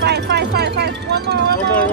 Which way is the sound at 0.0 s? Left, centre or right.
Right.